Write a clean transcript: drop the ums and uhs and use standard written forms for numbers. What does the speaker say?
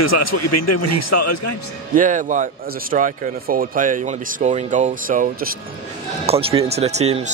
That's what you've been doing when you start those games? Yeah, like as a striker and a forward player, you want to be scoring goals, so just contributing to the team's.